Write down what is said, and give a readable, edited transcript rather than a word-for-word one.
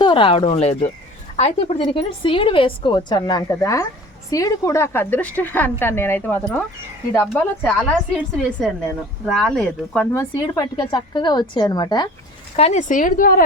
రావడం లేదు. అయితే ఇప్పుడు దీనికి సీడ్ వేసుకోవచ్చు అన్నాం కదా, సీడ్ కూడా ఒక అదృష్టం అంటాను నేనైతే మాత్రం. ఈ డబ్బాలో చాలా సీడ్స్ వేసాను నేను, రాలేదు. కొంతమంది సీడ్ పట్టుక చక్కగా వచ్చాయన్నమాట. కానీ సీడ్ ద్వారా